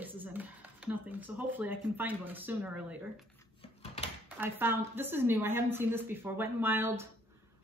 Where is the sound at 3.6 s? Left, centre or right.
Centre.